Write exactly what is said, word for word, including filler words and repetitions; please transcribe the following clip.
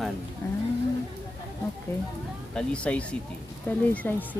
Ah, okay. Talisay City. Talisay City.